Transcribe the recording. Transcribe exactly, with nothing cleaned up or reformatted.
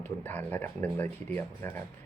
ทนทานระดับหนึ่งเลยทีเดียวนะครับ